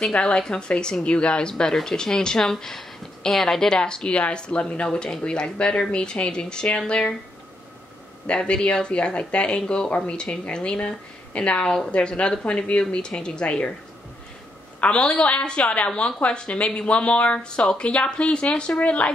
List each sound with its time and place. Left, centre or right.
0.1 s speech: left
1.5 s speech: centre
8.3 s speech: centre
14.8 s speech: left